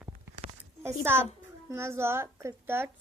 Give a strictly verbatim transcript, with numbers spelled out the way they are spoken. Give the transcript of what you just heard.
Hesap Nazo kırk dört.